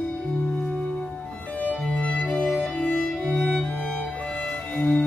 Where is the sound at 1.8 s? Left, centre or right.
Centre.